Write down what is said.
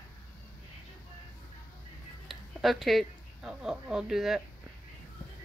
Okay, I'll do that.